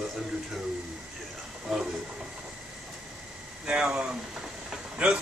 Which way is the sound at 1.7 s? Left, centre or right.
Centre.